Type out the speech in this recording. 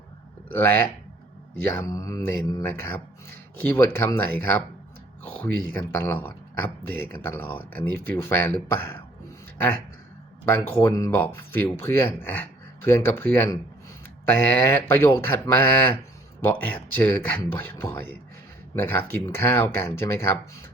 และ ย้ำเน้นนะครับ keyword คำไหนครับ คุยกันตลอด อัปเดตกันตลอด อันนี้ feel แฟนหรือเปล่า อ่ะ บางคนบอก feel เพื่อนอ่ะเพื่อนก็เพื่อน แต่ประโยคถัดมาบอกแอบเจอกันบ่อยๆนะครับ กินข้าวกันใช่ไหมครับ